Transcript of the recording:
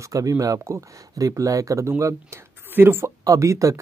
उसका भी मैं आपको रिप्लाई कर दूंगा। सिर्फ अभी तक।